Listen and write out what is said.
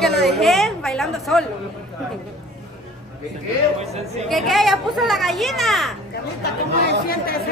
Que lo dejé bailando solo. ¿Qué? ¿Qué? ¿Ya puso la gallina? Carlita, ¿cómo se siente?